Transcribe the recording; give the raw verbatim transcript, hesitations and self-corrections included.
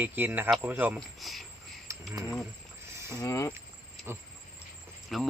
กินนะครับคุณผู้ชม อืม อืม น้ำ